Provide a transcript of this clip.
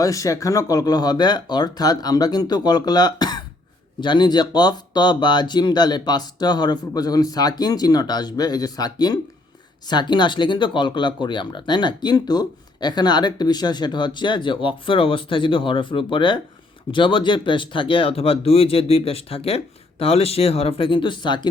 সেখানেও কলকলা হবে। অর্থাৎ আমরা কিন্তু কলকলা জানি যে কফ, ত বা জিম দালে পাঁচটা হরফের উপর যখন সাকিন চিহ্নটা আসবে, এই যে সাকিন, সাকিন আসলে কিন্তু কলকলা করি আমরা, তাই না? কিন্তু এখানে আরেকটা বিষয়, সেটা হচ্ছে যে ওয়াকফের অবস্থায় যদি হরফের উপরে জবর যে পেশ থাকে অথবা দুই যে দুই পেশ থাকে, তাহলে সে হরফটা কিন্তু সাকিন।